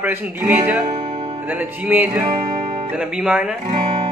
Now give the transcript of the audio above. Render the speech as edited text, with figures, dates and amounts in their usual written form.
Progression D major, then a G major, then a B minor.